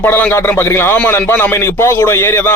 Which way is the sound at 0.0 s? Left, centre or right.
Left.